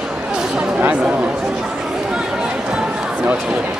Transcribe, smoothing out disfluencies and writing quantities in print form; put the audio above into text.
I know. No, it's old.